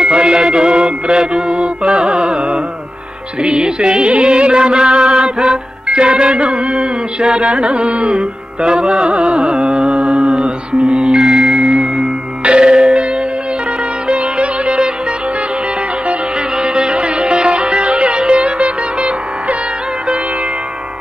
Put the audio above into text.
ಫಲದೋಗ್ರರೂಪ ಶ್ರೀಶೈಲನಾಥ ಚರಣಂ ಶರಣಂ ತವಾಸ್ಮಿ.